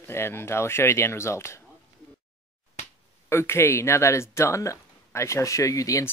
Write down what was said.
And I'll show you the end result. Okay, now that is done, I shall show you the inside.